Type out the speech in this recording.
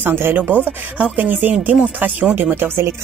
Andrei Lobov, a organisé une démonstration de moteurs électriques.